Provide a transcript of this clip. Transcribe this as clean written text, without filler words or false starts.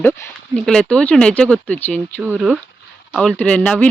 ನಿಕಲೆ ತೋಜುಂಡ ಎಜ್ಜ ಗೊತ್ತುಜ್ಜಿ ಒಂಚೂರು. ಅವ್ಲು ತೂಲೆ ನವಿಲು.